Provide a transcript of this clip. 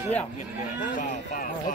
Yeah. Getting the foul, foul, foul.